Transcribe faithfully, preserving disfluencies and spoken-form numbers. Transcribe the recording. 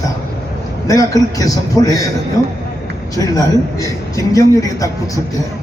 내가 그렇게 선포를 했거든요. 주일날 예. 김경률이 딱 붙을 때.